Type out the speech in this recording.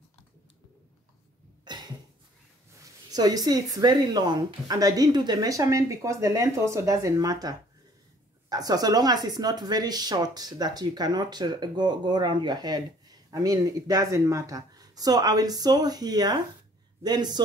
So you see it's very long, and I didn't do the measurement because the length also doesn't matter. So long as it's not very short that you cannot go around your head. I mean, it doesn't matter. So I will sew here, then sew.